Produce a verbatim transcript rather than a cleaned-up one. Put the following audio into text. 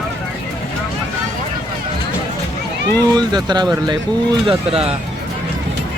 फुल जत्रा भरलाय, फुल जत्रा.